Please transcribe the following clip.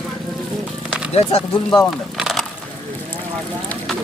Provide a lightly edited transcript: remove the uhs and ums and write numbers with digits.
Gate దులిమి బాగుంది.